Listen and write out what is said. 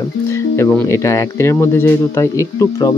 এবং এটা একদিনের মধ্যে যেহেতু তাই একটু প্রবলেম।